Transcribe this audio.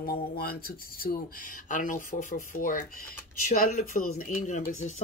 111, 222, I don't know, 444. Try to look for those angel numbers. There's